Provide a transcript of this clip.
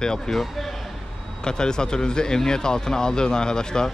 Yapıyor. Katalizatörünüzü emniyet altına aldırın arkadaşlar.